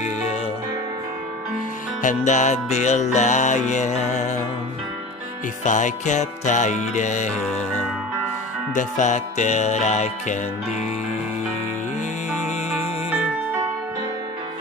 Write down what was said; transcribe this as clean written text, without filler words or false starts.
And I'd be lying if I kept hiding the fact that I can deal.